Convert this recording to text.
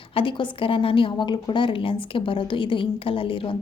ಅದಕ್ಕೋಸ್ಕರ ನಾನು ಯಾವಾಗಲೂ ಕೂಡ ರಿಲಯನ್ಸ್ಗೆ ಬರೋದು. ಇದು ಇಂಕಲಲ್ಲಿರುವಂಥ.